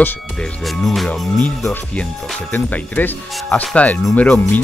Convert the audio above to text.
Desde el número 1273 hasta el número